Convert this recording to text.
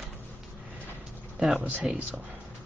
That was Hazel.